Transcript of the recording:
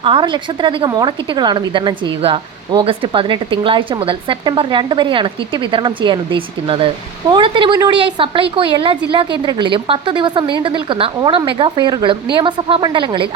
6 ലക്ഷത്തിലധികം ഓണക്കിറ്റുകളാണ് വിതരണം ചെയ്യുക. ഓഗസ്റ്റ് 18 തിങ്കളാഴ്ച മുതൽ സെപ്റ്റംബർ 2 വരെയാണ് കിറ്റ് വിതരണം ചെയ്യാൻ ഉദ്ദേശിക്കുന്നത്. ഓണത്തിന് മുന്നോടിയായി സപ്ലൈകോ എല്ലാ ജില്ലാ കേന്ദ്രങ്ങളിലും 10 ദിവസം നീണ്ടു നിൽക്കുന്ന ഓണം മെഗാ ഫെയറുകളും നിയമസഭാ മണ്ഡലങ്ങളിൽ